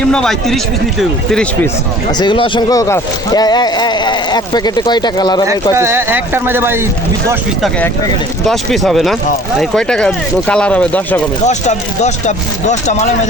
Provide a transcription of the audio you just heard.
নিম্ন ভাই 30 পিস নিতে হবে। 30 পিস। আচ্ছা, এগুলো অসংখ্য এক প্যাকেটে কয়টা কালার হবে? কয় পিস? একটার মধ্যে ভাই 10 পিস থাকে এক প্যাকেটে। 10 পিস হবে না? এই কয়টা কালার হবে? 10 রকমের? 10টা মালের মধ্যে।